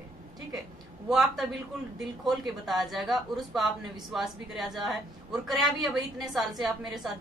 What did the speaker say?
ठीक है, वो आप तक बिल्कुल दिल खोल के बताया जाएगा और उस पर आपने विश्वास भी कराया जा है और करया भी है भाई, इतने साल से आप मेरे साथ।